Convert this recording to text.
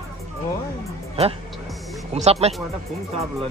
โอ้ย ฮะ ขุมทรัพย์ไหม ว่าถ้าคุ้มทรัพย์เลย